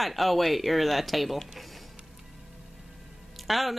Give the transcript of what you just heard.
Oh, wait, you're that table. I don't